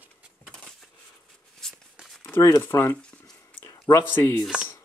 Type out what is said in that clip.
Three to the front. Rough Seas.